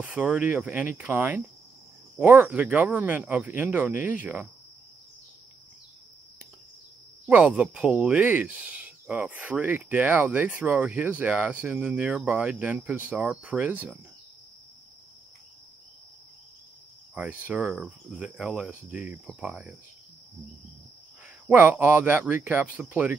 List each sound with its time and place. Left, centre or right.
0.0 s speech: right
7.2 s speech: centre
17.1 s speech: centre
21.5 s speech: centre